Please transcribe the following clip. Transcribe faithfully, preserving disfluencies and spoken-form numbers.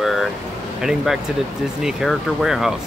We're heading back to the Disney Character Warehouse.